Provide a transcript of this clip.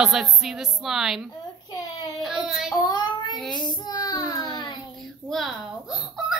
Let's see the slime. Okay, it's orange slime. Whoa. Oh.